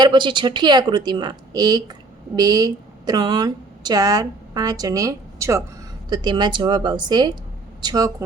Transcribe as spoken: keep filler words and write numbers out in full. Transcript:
ત્યાર પછી છઠ્ઠી આકૃતિમાં એક, બે, ત્રણ, ચાર, પાંચ અને છ, તો તેમાં જવાબ આવશે છ ખૂણા.